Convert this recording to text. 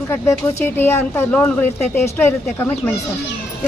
ಕಟ್ಟಬೇಕು, ಚೀಟಿ ಅಂತ ಲೋನ್ಗಳು ಇರ್ತೈತೆ, ಎಷ್ಟೋ ಇರುತ್ತೆ ಕಮಿಟ್ಮೆಂಟ್ಸು.